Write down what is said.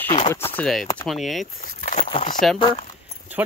Shoot, what's today? The 28th of December?